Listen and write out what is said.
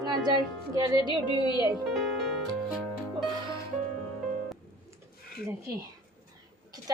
না যাই, গিয়া রেডি উডি অই আই। দেখি কিতা।